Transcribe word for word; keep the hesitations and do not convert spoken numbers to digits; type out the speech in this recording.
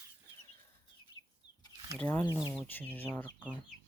Реально очень жарко.